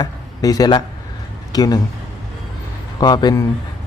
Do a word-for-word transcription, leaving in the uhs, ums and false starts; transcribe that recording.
Reset ละ skill หนึ่ง ก็เป็น